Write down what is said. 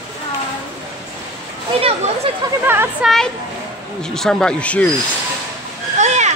Wait, no, what was I talking about outside? You're talking about your shoes. Oh yeah.